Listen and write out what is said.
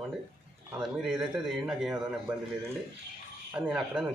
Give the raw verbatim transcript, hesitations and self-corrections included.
అండి అన్నారు. మీరు ఏదైతే అది వేయండి, నాకు ఏం ఏదైనా ఇబ్బంది లేదండి అని నేను అక్కడే.